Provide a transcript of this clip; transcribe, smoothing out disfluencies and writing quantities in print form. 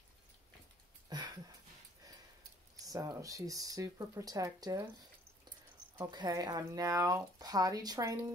So she's super protective. Okay, I'm now potty training.